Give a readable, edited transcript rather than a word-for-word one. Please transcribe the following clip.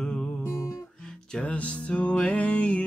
Just the way.